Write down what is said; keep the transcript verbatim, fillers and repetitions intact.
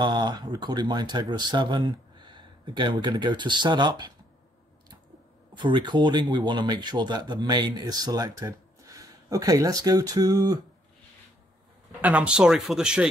Uh, recording my Integra seven. Again, we're going to go to setup. For recording, we want to make sure that the main is selected. Okay, let's go to, and I'm sorry for the shake.